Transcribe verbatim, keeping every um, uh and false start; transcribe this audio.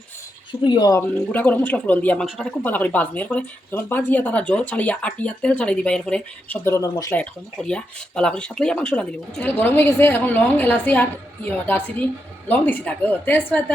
শুধু গোটা গরম মশলা ফোড়ন দিয়া মাংসটা খুব ভালো করে বাজবো। এরপরে যখন বাজিয়া তারা জল ছাড়িয়া আটিয়া তেল ছাড়িয়ে দিবা, এরপরে সব ধরনের মশলা অ্যাড করবো, করিয়া ভালো করে সাতলাইয়া মাংস রাঁধি দিব। তেল গরম হয়ে গেছে, এখন লং এলাচি আর ইয়ে দারচিনি লং দিছি তাকে তেজপাতা।